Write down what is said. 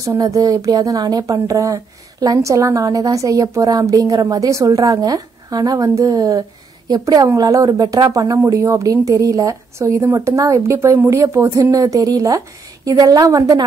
சொன்னது எப்படியாவது நானே பண்ணுறேன், லஞ்ச் எல்லாம் நானே தான் செய்ய போகிறேன் அப்படிங்கிற மாதிரி சொல்கிறாங்க. ஆனால் வந்து எப்படி அவங்களால ஒரு பெட்டராக பண்ண முடியும் அப்படின்னு தெரியல. ஸோ இது மட்டும்தான் எப்படி போய் முடிய போகுதுன்னு தெரியல. இதெல்லாம் வந்து.